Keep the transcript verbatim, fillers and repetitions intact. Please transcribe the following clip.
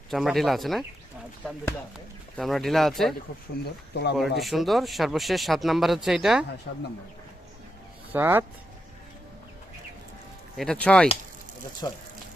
চামড়া ঢিলা আছে না? হ্যাঁ, চামড়া আছে। চামড়া ঢিলা আছে। কোয়ালিটি খুব সুন্দর, তোলা কোয়ালিটি সুন্দর। সর্বশেষ সাত নাম্বার হচ্ছে এটা। হ্যাঁ, সাত নম্বর। সাত, এটা ছয়। এটা ছয়।